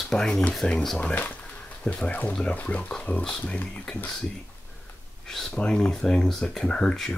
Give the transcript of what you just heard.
Spiny things on it. If I hold it up real close, maybe you can see spiny things that can hurt you.